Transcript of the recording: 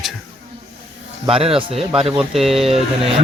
বাইরের আছে, বাইরে বলতে এখানে।